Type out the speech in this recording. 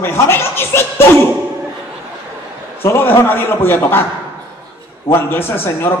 A ver lo que hizo el tuyo. Solo dejó, nadie lo podía tocar. Cuando ese señor